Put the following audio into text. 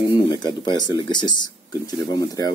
Un nume, ca după aia să le găsesc. Când cineva mă întreabă.